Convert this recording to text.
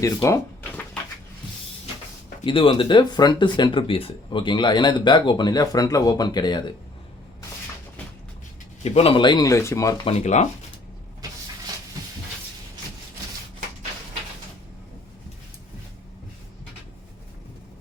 இருக்கும். இது வந்துட்டு front centre piece, ஓகேங்களா? ஏன்னா இது பேக் ஓப்பன் இல்லையா, ஃப்ரண்ட்டில் ஓப்பன் கிடையாது. இப்போ நம்ம லைனிங்கில் வச்சு மார்க் பண்ணிக்கலாம்.